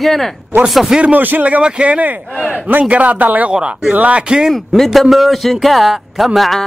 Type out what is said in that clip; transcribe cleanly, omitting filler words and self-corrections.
War safiir mooshin lagama keene, nan garaaddaa laga qoraa, laakiin midda mooshinka ka macaan.